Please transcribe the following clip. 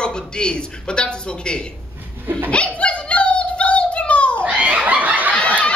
Horrible days, but that is okay. It was Lord Voldemort!